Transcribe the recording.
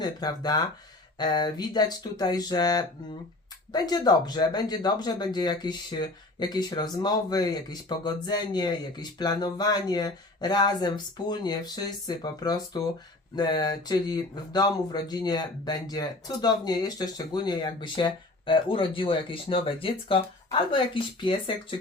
Prawda? Widać tutaj, że będzie dobrze, będzie dobrze, będzie jakieś rozmowy, jakieś pogodzenie, jakieś planowanie razem, wspólnie, wszyscy po prostu, czyli w domu, w rodzinie będzie cudownie, jeszcze szczególnie jakby się urodziło jakieś nowe dziecko albo jakiś piesek czy